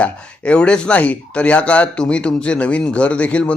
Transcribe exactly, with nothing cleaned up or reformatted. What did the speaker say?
एवढेच नाही तर ह्या काळात तुम्ही तुमचे नवीन घर देखील.